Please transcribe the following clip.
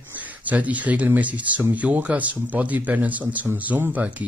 Seit ich regelmäßig zum Yoga, zum Body Balance und zum Zumba gehe.